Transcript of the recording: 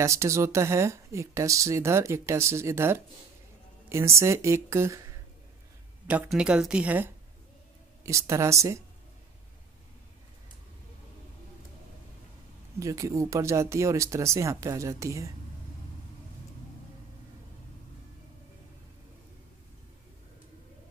Testis होता है, एक टेस्टिस इधर, एक टेस्टिस इधर, इनसे एक डक्ट निकलती है इस तरह से, जो कि ऊपर जाती है और इस तरह से यहाँ पे आ जाती है।